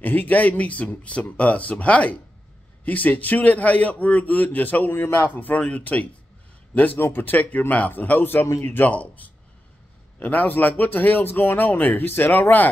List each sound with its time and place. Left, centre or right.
0.0 s a man's voice: left
4.9 s a man's voice: left
5.3 s a man's voice: left
7.0 s a man's voice: left